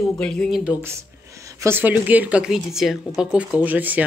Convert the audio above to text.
Уголь Юнидокс. Фосфолюгель, как видите, упаковка уже вся.